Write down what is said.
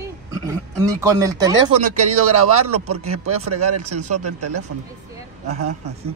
Ni con el teléfono he querido grabarlo porque se puede fregar el sensor del teléfono. Es cierto. Ajá, así.